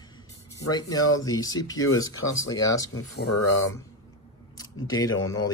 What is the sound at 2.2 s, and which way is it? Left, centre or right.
Speech, left.